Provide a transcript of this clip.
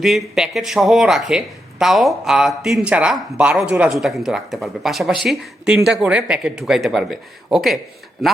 যদি প্যাকেট সহ রাখে তাও 3 চারা 12 জোড়া জুতা কিন্তু রাখতে পারবে, পাশাপাশি 3টা করে প্যাকেট ঢুকাইতে পারবে। ওকে না।